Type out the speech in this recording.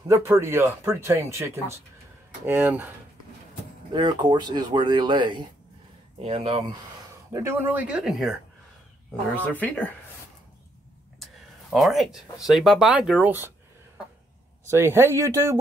They're pretty tame chickens. And there, of course, is where they lay. And they're doing really good in here. There's their feeder. All right. Say bye-bye, girls. Say, hey, YouTube.